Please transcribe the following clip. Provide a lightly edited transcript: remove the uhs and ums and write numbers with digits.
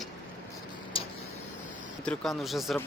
Трюкан вже зробив.